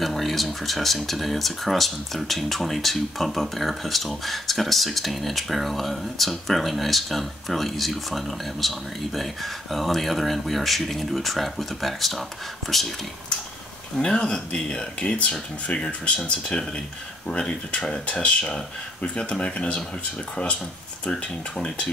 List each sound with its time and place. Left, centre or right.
0.0 s speech: centre
13.9 s speech: centre
16.3 s speech: centre
21.0 s speech: centre